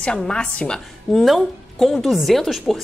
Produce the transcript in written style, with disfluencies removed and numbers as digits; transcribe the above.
Máxima, não com 200%